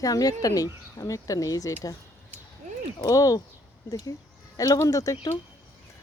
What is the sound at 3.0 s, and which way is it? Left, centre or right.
Speech, left.